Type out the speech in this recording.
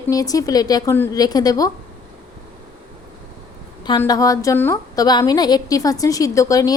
নিয়েছি, প্লেটে এখন রেখে দেব ঠান্ডা হওয়ার জন্য। তবে আমি না 80% সিদ্ধ করে নিয়ে।